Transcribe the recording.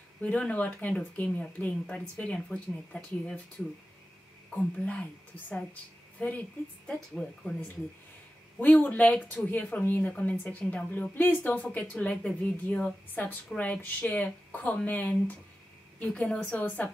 We don't know what kind of game you are playing, but it's very unfortunate that you have to comply to such very, it's dirty work, honestly. We would like to hear from you in the comment section down below. Please don't forget to like the video, subscribe, share, comment. You can also support.